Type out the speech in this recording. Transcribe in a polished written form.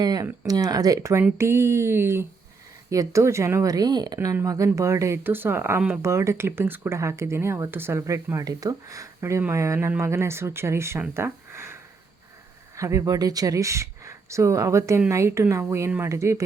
ಅದೇ 20 ಜನವರಿ ನನ್ನ ಮಗನ ಬರ್ಡೇ ಇತ್ತು. ಸೊ ಆ ಬರ್ಡೇ ಕ್ಲಿಪ್ಪಿಂಗ್ಸ್ ಕೂಡ ಹಾಕಿದ್ದೀನಿ, ಅವತ್ತು ಸೆಲೆಬ್ರೇಟ್ ಮಾಡಿದ್ದು. ನೋಡಿ, ನನ್ನ ಮಗನ ಹೆಸರು ಚರೀಶ್ ಅಂತ. Happy birthday Charish. So ಅವತ್ತಿನ ನೈಟು ನಾವು ಏನು ಮಾಡಿದ್ವಿ.